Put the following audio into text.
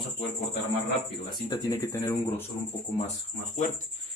A poder cortar más rápido. La cinta tiene que tener un grosor un poco más fuerte.